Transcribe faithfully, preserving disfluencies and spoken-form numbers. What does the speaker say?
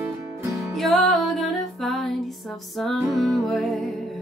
You're gonna find yourself somewhere.